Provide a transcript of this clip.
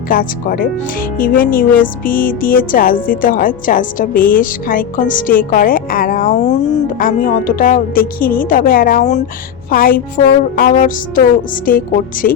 কাজ করে। Even USB দিয়ে চার্জ দিতে হয়, চার্জটা বেশ খানিকক্ষণ স্টে করে। অ্যারাউন্ড আমি অতটা দেখিনি, তবে অ্যারাউন্ড 5-4 আওয়ার্স তো স্টে করছেই।